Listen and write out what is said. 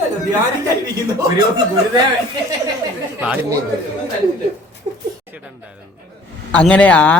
ധ്യാനിക്കാനിരിക്കുന്നു. അങ്ങനെ.